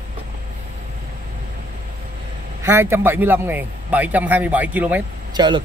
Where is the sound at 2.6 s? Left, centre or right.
Centre.